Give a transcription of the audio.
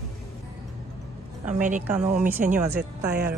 アメリカのお店には絶対ある。